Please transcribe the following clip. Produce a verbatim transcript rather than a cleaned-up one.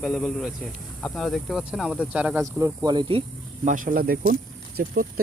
Available রয়েছে। আপনারা দেখতে পাচ্ছেন আমাদের চারা গাছগুলোর কোয়ালিটি, মাশাআল্লাহ। দেখুন যে প্রত্যেক।